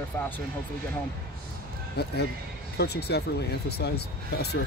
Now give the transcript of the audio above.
Faster and hopefully get home. Have coaching staff really emphasized pass rush?